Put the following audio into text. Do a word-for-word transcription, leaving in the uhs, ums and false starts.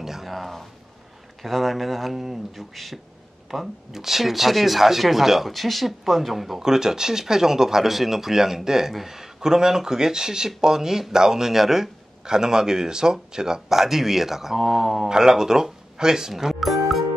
야, 계산하면 한 육십 번? 칠칠이 사십구죠. 칠십 번 정도. 그렇죠. 칠십 회 정도 바를 네. 수 있는 분량인데 네. 그러면 그게 칠십 번이 나오느냐를 가늠하기 위해서 제가 마디 위에다가 어... 발라보도록 하겠습니다.